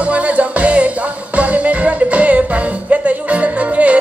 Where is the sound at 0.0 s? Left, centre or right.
Right.